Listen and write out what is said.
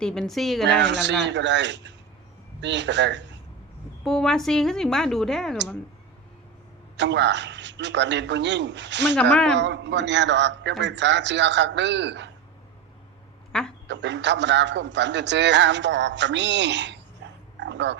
ตีเป็น 4 ก็ได้ แม่น แล้วก็ 4 ก็ได้ 4 ก็ได้ ปู่ว่า 4 คือสิมาดูแท้ก็มัน จังว่ามันฝันเห็นผู้หญิง มันก็มา บ่แน่ดอก จะไปหาเชื่อคักเด้อ อะ ก็เป็นธรรมดาความฝันซื่อๆ ห้ามบอกก็มี ห้ามบอก